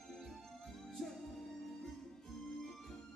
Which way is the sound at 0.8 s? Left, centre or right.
Centre.